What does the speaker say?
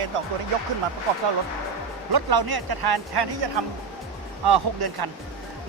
นสองตัวนี้ยกขึ้นมาประกอบเข้ารถ รถเราเนี่ยจะแทนที่จะทำ6 เดือนคัน